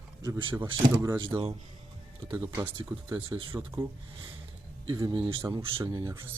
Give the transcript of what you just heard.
Żeby się właśnie dobrać do tego plastiku tutaj, co jest w środku, i wymienić tam uszczelnienia wszystkie.